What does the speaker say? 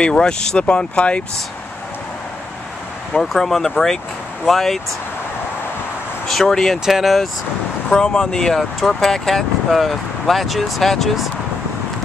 Rush slip-on pipes, more chrome on the brake light, shorty antennas, chrome on the tour pack hatches.